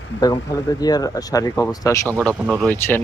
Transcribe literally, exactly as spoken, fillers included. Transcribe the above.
বেগম খালেদা জিয়ার শারীরিক অবস্থা সংকটাপন্ন রয়েছেন।